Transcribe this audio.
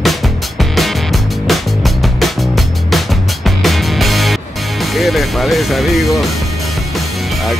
¿Qué les parece, amigos?